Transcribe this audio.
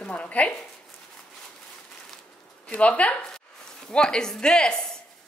Them on, okay? Do you love them? What is this?